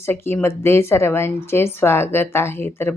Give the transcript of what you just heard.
सखीमध्ये सर्वांचे स्वागत आहे. तर.